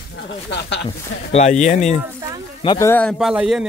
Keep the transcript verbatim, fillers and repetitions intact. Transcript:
La Jenny. No te dejas en paz la Jenny.